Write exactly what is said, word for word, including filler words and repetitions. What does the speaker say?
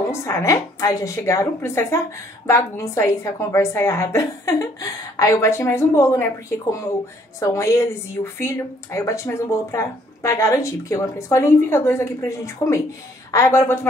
Almoçar, né? Aí já chegaram, por isso essa bagunça aí, essa conversaiada. Aí eu bati mais um bolo, né? Porque como são eles e o filho, aí eu bati mais um bolo pra, pra garantir, porque um é pra escolinha e fica dois aqui pra gente comer. Aí agora eu vou tomar